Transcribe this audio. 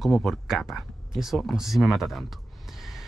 Como por capa. Eso no sé si me mata tanto.